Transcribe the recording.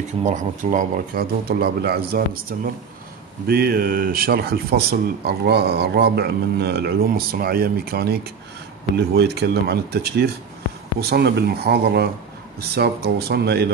عليكم ورحمة الله وبركاته. طلاب الأعزاء، نستمر بشرح الفصل الرابع من العلوم الصناعية ميكانيك، واللي هو يتكلم عن التشليخ. وصلنا بالمحاضرة السابقة، وصلنا إلى